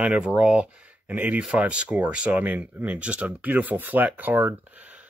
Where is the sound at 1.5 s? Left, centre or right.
Right.